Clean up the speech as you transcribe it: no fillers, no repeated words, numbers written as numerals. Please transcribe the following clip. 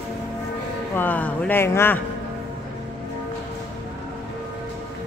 哇，好靚啊！